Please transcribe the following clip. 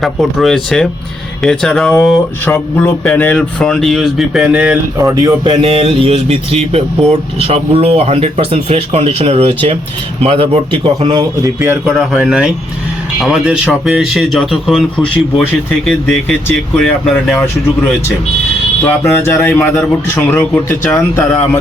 Port রয়েছে। এছাড়াও সবগুলো panel, front USB panel, audio panel, USB 3 port সবগুলো 100% ফ্রেশ কন্ডিশনে রয়েছে। মাদারবোর্ডটি কখনো রিপেয়ার করা হয় নাই। আমাদের শপে এসে যতক্ষণ খুশি বসে থেকে দেখে চেক করে আপনারা নেওয়ার সুযোগ রয়েছে। তো আপনারা যারা এই মাদারবোর্ডটি সংগ্রহ করতে চান, তারা আমাদের